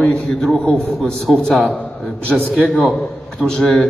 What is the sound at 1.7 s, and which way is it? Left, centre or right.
Speech, centre.